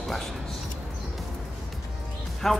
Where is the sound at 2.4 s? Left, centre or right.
Centre.